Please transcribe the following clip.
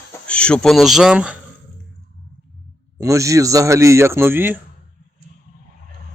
Що по ножам? Ножі взагалі як нові.